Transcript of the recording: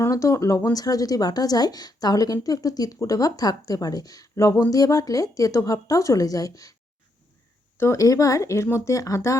সাধারণত লবণ ছাড়া যদি বাটা যায় তাহলে কিন্তু একটু তিতকুটে ভাব থাকতে পারে, লবণ দিয়ে বাটলে তেতো ভাবটাও চলে যায়। তো এবার এর মধ্যে আদা।